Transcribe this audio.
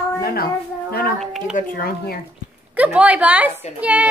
No, no. No, no. You got your own here. Good boy, Buzz. Yay.